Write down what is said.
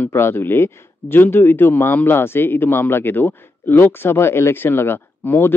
Pra tu hoile juntu etu mamla ase, etu mamla ke tu Lok Sabha election laga model.